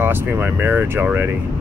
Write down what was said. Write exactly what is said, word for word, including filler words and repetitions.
Cost me my marriage already.